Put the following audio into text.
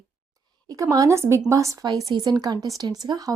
ఇక Manas big boss 5 season కంటెస్టెంట్స్గా.